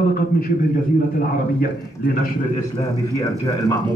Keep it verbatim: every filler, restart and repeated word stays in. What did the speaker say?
انطلقت من شبه الجزيرة العربية لنشر الإسلام في أرجاء المعمورة.